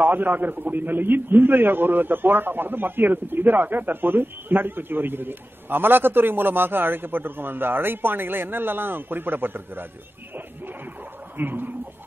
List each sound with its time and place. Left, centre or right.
0.0 s a man's voice: right
11.3 s a man's voice: right